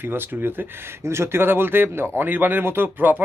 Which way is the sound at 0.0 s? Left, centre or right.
Right.